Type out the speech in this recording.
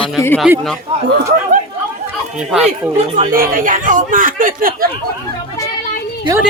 นะครับเนาะ มีผ้าปู คนนี้ก็ยังออกมา เดี๋ยว